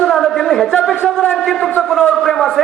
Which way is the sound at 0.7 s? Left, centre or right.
Left.